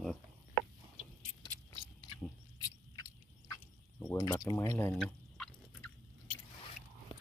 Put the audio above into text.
Quên bật cái máy lên nữa.